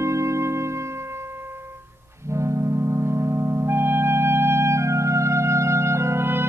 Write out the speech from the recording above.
(no speech)